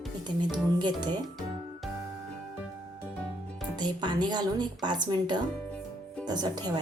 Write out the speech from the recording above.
इथे मी धुवून घेते. आता हे पाणी घालून एक 5 मिनटं तसं ठेवायचं.